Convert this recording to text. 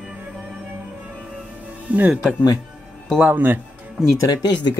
Ну и так мы плавно, не торопясь, до